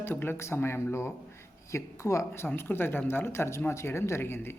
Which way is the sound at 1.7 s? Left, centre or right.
Left.